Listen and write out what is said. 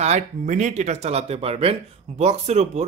60 minute এটা চালাতে পারবেন বক্সের ওপর।